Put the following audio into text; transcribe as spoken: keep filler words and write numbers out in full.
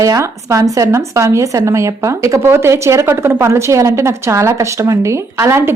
స్వామి శరణం, స్వామియే శరణమయ్యప్ప. ఇకపోతే చీర కట్టుకుని పనులు చేయాలంటే నాకు చాలా కష్టం అండి. అలాంటి.